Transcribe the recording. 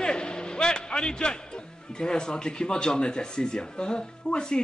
Oui، راني جاي. انت يا صارت لك كيما جارنا تاع ال sixième. هو سيد.